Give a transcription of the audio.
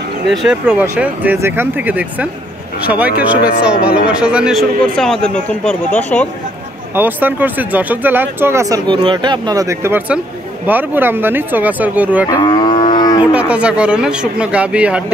দেশে প্রবাসে যে যেখান থেকে দেখছেন সবাইকে শুভেচ্ছা ও ভালোবাসা জানিয়ে শুরু করছে আমাদের নতুন পর্ব। দর্শক, অবস্থান করছি যশোর জেলার চৌগাছার গরুহাটে। আপনারা দেখতে পাচ্ছেন ভরপুর আমদানি চৌগাছার গরুহাটে। মোটা তাজাকরণের শুকনো গাভী হাড্ডি।